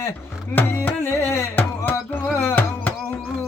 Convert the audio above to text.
વીરને ઓગમાં.